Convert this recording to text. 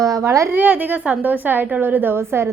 വളരെയധികം സന്തോഷമായിട്ടുള്ളൊരു ദിവസമായിരുന്നു.